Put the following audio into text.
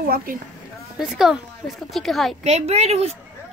Walking. Let's go. Let's go take a hike. Baby was.